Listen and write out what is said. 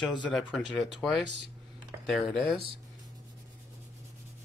Shows that I printed it twice. There it is.